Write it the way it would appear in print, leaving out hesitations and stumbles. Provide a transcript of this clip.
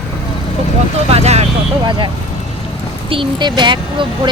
কত বাজার, কত বাজার, তিনটে ব্যাগ পুরো ভরে।